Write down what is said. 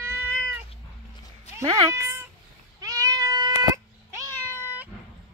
Max.